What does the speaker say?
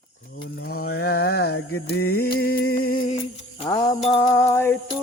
কোন একদিন আমায়।